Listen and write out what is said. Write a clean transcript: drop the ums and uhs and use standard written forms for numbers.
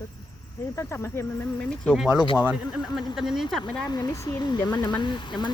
เฮ้ยต้องจับมาเพียงมันไม่ชิน ลูบหัวลูบหัวมัน มันตอนนี้จับไม่ได้มันยังไม่ชินเดี๋ยวมัน